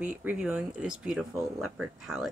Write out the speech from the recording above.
Be reviewing this beautiful leopard palette.